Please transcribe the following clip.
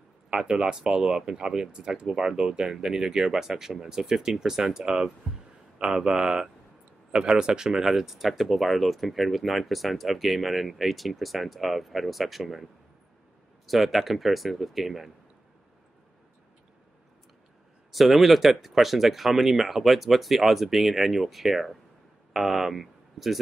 at their last follow-up and having a detectable viral load than either gay or bisexual men. So 15% of heterosexual men had a detectable viral load compared with 9% of gay men and 18% of heterosexual men. So that comparison is with gay men. So then we looked at questions like what's the odds of being in annual care? This